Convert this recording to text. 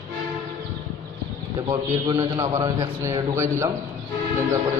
এরপর বের করে নেওয়ার জন্য আবার আমি ভ্যাকসিন ঢুকাই দিলাম। দেন তারপরে।